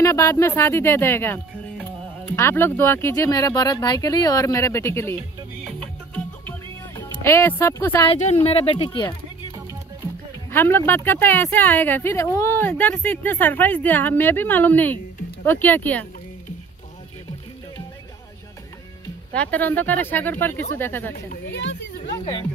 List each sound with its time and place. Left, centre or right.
0.0 s speech: centre
7.0 s speech: centre
8.1 s speech: left
10.5 s speech: centre
19.3 s speech: centre
21.3 s speech: left
22.2 s speech: centre